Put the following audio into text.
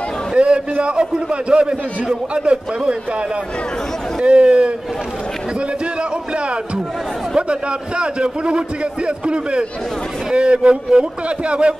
Mina okhuluma njengoba besengishilo ngu-Arnold Mayibongwe Nkala. Ngizolethela umlando, kodwa namhlanje ngifuna ukuthi ke siye sikhulume ngokuqakatheka.